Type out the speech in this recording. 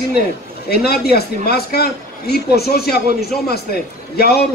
Είναι ενάντια στη μάσκα ή πως όσοι αγωνιζόμαστε για όρους.